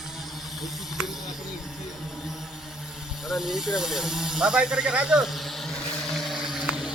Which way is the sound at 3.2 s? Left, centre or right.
Centre.